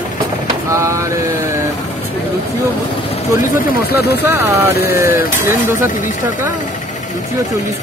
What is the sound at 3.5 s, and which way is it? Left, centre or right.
Speech, left.